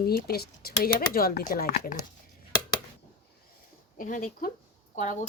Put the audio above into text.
মিহি পেস্ট হয়ে যাবে, জল দিতে লাগবে না। এখানে দেখুন কড়া।